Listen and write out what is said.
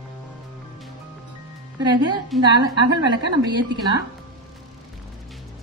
பிறகு இந்த அகல் விளக்கை நம்ம ஏற்றிக்கலாம்.